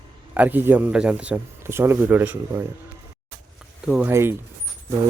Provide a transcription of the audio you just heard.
আর কি কি আপনারা জানতে চান। তো চলো ভিডিওটা শুরু করা যাক। তো ভাই।